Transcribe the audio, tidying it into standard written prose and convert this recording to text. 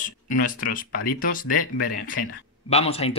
Nuestros palitos de berenjena. Vamos a